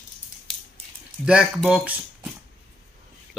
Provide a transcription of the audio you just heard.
Deck box.